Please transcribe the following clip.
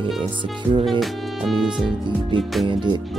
And secure it. I'm using the Big Bandit.